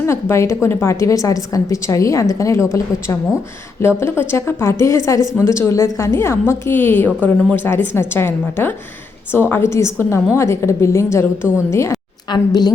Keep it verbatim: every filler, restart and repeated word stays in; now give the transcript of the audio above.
నాకు బయట కొన్ని పార్టీవేర్ శారీస్ కనిపించాయి, అందుకనే లోపలికి వచ్చాము. లోపలికి వచ్చాక పార్టీవేర్ శారీస్ ముందు చూడలేదు, కానీ అమ్మకి ఒక రెండు మూడు శారీస్ నచ్చాయన్నమాట. సో అవి తీసుకున్నాము. అది ఇక్కడ బిల్లింగ్ జరుగుతూ ఉంది. And billing.